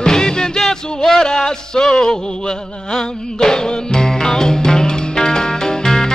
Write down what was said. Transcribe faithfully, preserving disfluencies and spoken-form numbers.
Reaping just what I sow. Well, I'm going home.